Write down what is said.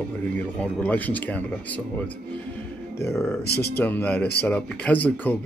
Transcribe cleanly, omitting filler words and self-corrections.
I didn't get a hold of Elections Canada. So their system that is set up because of COVID.